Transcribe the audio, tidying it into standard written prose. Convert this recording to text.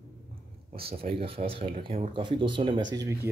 और सफाई का ख़ास ख्याल रखें। और काफ़ी दोस्तों ने मैसेज भी किया।